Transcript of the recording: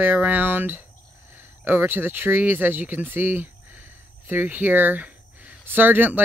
Around over to the trees, as you can see through here. Sergeant.